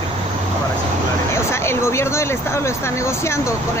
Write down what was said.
Para estimular O sea, el gobierno del estado lo está negociando con